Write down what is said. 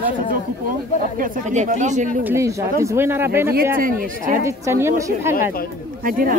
هذه الثليجه الأولى. ثليجه هذه زوينة راه باينة فيها. هذه الثانية شتيها؟ هذه الثانية ماشي بحال هذه. هذه راه.